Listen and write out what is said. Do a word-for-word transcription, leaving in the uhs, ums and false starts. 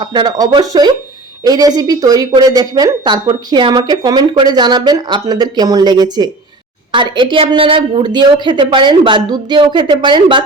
আপনারা অবশ্যই এই রেসিপি তৈরি করে দেখবেন, তারপর খেয়ে আমাকে কমেন্ট করে জানাবেন আপনাদের কেমন লেগেছে। আর এটি আপনারা গুড় দিয়েও খেতে পারেন বা দুধ দিয়েও খেতে পারেন বা।